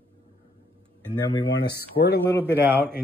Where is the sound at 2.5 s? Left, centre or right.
Centre.